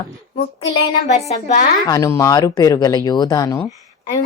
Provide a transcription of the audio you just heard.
ముక్కులైన బర్సబ్బా అను మారు పేరు గల యూదాను.